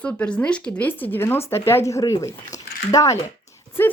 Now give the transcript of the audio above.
Супер знижки 295 гривень. Далі. Це